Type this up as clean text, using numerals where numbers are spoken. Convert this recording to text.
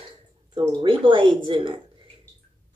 Three blades in it.